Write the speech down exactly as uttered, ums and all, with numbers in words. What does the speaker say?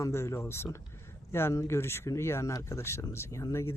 Böyle olsun. Yarın görüş günü, yarın arkadaşlarımızın yanına gideceğiz.